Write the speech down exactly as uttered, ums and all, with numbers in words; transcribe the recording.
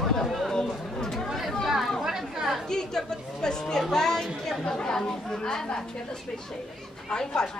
Aqui que é para, para se ter bem, que é para... Que é das peixeiras. Ai, não faz.